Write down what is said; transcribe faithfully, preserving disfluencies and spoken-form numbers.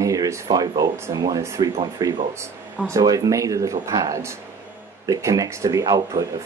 Here is five volts and one is three point three volts. Uh-huh. So I've made a little pad that connects to the output of